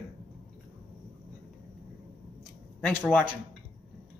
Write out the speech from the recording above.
Thanks for watching.